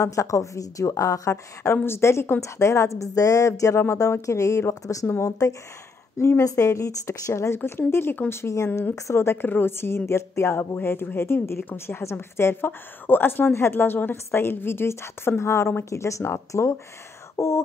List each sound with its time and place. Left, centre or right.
0.0 s a woman's voice: left
6.1 s a woman's voice: left